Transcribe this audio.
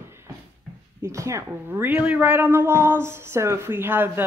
You can't really write on the walls. So if we had